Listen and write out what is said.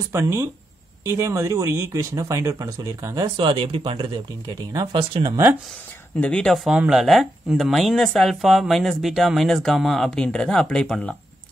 Use பண்ணி இதே மாதிரி ஒரு ஈக்குவேஷனை ஃபைண்ட் அவுட் பண்ண சொல்லியிருக்காங்க. ஸோ அதை எப்படி பண்ணுறது அப்படின்னு கேட்டிங்கன்னா, ஃபஸ்ட்டு நம்ம இந்த வீட்டா ஃபார்முலாவில் இந்த minus alpha minus beta minus gamma அப்படின்றத அப்ளை பண்ணலாம்.